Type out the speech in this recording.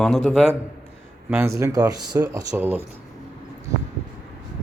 Və mənzilin qarşısı açıqlıqdır.